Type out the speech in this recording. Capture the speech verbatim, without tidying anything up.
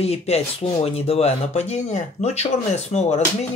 е пять, снова не давая нападения, но черные снова разменивают.